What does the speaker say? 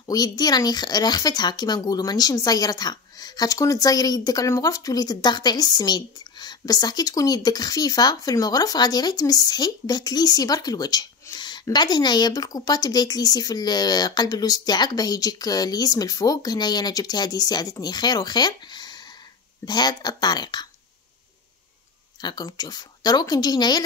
ويدي راني راخفتها كيما نقولوا، مانيش مزيرتها، خاطر تكون تزيري يدك على المغرف تولي تضغطي على السميد، بصح كي تكون يدك خفيفة في المغرف غادي غير تمسحي باه تليسي برك الوجه. من بعد هنايا بال coupe تبداي تليسي في قلب اللوز تاعك باه يجيك lisse من الفوق. هنايا أنا جبت هذه ساعدتني خير وخير بهذه الطريقة، راكم تشوفوا. دروك نجي هنايا.